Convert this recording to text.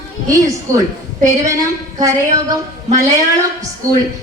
ഈ school Peruvanam കരയോഗം Malayalam school.